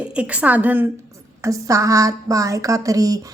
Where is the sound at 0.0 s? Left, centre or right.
Right.